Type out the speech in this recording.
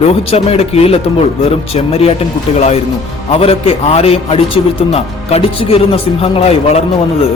രോഹിത് ശർമ്മയുടെ കീഴിലെത്തുമ്പോൾ വെറും ചെമ്മരിയാട്ടിൻ കുട്ടികളായിരുന്നു. അവരൊക്കെ ആരെയും അടിച്ചു വീഴ്ത്തുന്ന, കടിച്ചു കീറുന്ന സിംഹങ്ങളായി വളർന്നു വന്നത്.